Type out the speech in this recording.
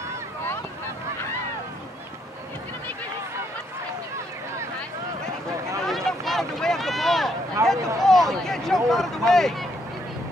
Jump out of the way of the ball. Get the ball. You can't jump out of the way.